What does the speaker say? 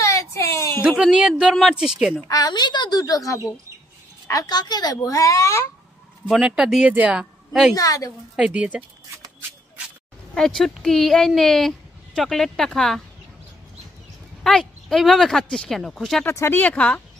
হয়েছে। দুটো নিয়ে দৌড় মারছিস কেন? আমি তো দুটো খাবো, আর কাকে দেবো? হ্যাঁ, বোনেরটা দিয়ে যা। এই না দেবো। এই দিয়ে যা। এই ছুটকি, এই নে চকলেটটা খা। এই এইভাবে খাচ্ছিস কেন? খোসাটা ছাড়িয়ে খা।